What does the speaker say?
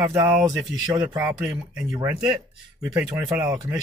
$25 if you show the property and you rent it. We pay $25 commission.